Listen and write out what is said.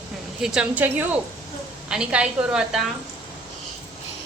हे चमचा घेऊ आणि काय करू आता?